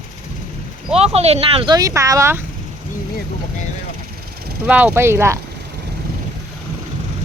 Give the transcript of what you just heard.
โอ้เขาเล่นน้ำตัวมีปลาปะ มีตัวบักไงเลยวะ เว้าไปอีกละ